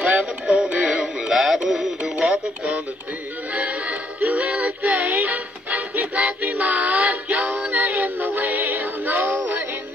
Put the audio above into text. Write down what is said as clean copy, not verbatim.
Land upon him, liable to walk upon the sea. To illustrate his last remark, Jonah in the whale, Noah in